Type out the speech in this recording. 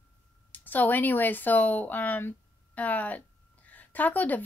So anyway, Taco de